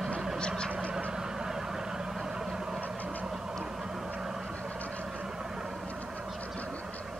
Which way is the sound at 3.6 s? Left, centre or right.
Centre.